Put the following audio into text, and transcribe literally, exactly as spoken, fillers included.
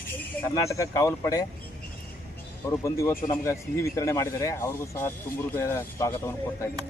ಕರ್ನಾಟಕ ಕಾವಲು ಪಡೆ ಅವರು ಬಂದು ಇವತ್ತು ನಮ್ಗೆ ಸಿಹಿ ವಿತರಣೆ ಮಾಡಿದ್ದಾರೆ. ಅವ್ರಿಗೂ ಸಹ ತುಂಬ ಹೃದಯದ ಸ್ವಾಗತವನ್ನು ಕೋರ್ತಾ ಇದ್ದೀವಿ.